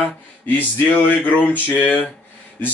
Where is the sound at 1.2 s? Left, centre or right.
Left.